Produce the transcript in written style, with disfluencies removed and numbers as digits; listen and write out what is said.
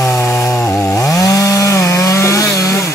(no speech)